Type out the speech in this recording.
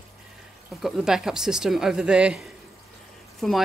I've got the backup system over there for my